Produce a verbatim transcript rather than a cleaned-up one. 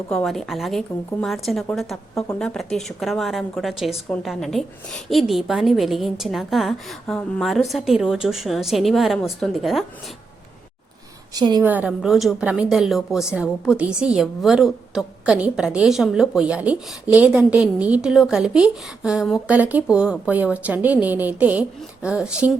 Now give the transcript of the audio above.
కోవాలి. అలాగే కుంకుమార్చన కూడా తప్పకుండా ప్రతి శుక్రవారం కూడా చేసుకుంటానండి. ఈ దీపాన్ని వెలిగించినాక మరుసటి రోజు శనివారం వస్తుంది కదా, శనివారం రోజు ప్రమిదల్లో పోసిన ఉప్పు తీసి ఎవ్వరు తొక్కని ప్రదేశంలో పోయాలి. లేదంటే నీటిలో కలిపి మొక్కలకి పో పోయవచ్చండి. నేనైతే షింక్.